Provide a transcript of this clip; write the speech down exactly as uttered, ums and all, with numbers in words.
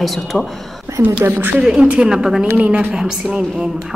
Haysato waxay moodaa bulshada inteena badan inaynaan fahamsanayn.